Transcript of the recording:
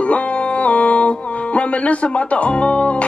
Alone, reminisce about the old.